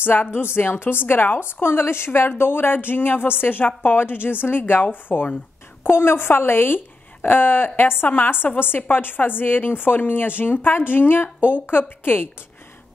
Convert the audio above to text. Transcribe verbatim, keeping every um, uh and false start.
A duzentos graus. Quando ela estiver douradinha, você já pode desligar o forno. Como eu falei, uh, essa massa você pode fazer em forminhas de empadinha ou cupcake.